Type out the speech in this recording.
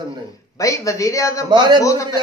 नहीं। भाई वजीर आजम हमारे।